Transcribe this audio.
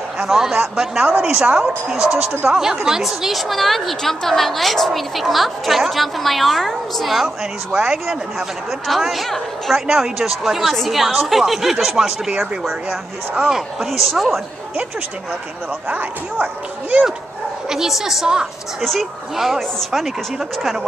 And all that. But now that he's out, he's just a doll. Look at him. Yeah, once the leash went on, he jumped on my legs for me to pick him up, tried to jump in my arms. And well, and he's wagging and having a good time. Oh, yeah. Right now, he just, like I say, he wants to go. He just wants to be everywhere. Yeah. But he's so an interesting looking little guy. You are cute. And he's so soft. Is he? Yes. Oh, it's funny because he looks kind of